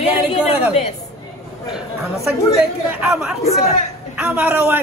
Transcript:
Gars yi dañ ko ragal. Ama sax day créé, Ama artiste la, Ama rawaay.